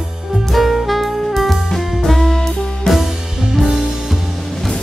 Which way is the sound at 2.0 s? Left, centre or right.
Centre.